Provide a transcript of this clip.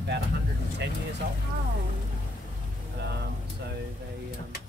About 110 years old. Oh. So they